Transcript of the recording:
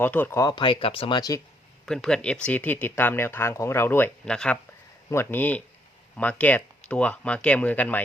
ขอโทษขออภัยกับสมาชิกเพื่อนๆ FC ที่ติดตามแนวทางของเราด้วยนะครับ งวดนี้ มาแก้ตัวมาแก้มือกันใหม่